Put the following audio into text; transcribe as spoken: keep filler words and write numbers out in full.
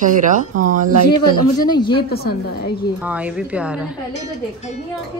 हीरा। हाँ, लाइट ये वाला मुझे ना ये पसंद आया ये। हाँ, ये भी प्यारा है। पहले इधर देखा ही नहीं आके।